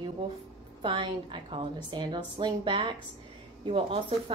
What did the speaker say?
You will find, I call it a sandal, slingbacks. You will also